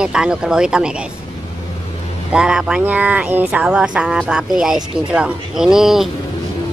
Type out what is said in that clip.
Tanduk kerbau hitam ya guys. Garapannya insya Allah sangat rapi guys, kinclong. Ini.